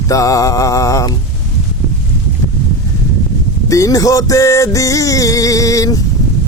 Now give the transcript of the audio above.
দিন হতে দিন।